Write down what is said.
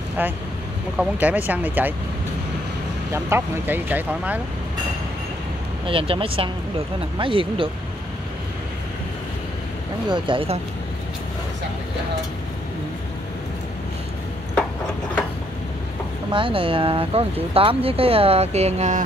Đây, không muốn chạy máy xăng này chạy giảm tốc này, chạy thoải mái lắm. Nó dành cho máy xăng cũng được nữa nè, máy gì cũng được, gắn vô chạy thôi. Cái máy này có 1,8 triệu với cái keng.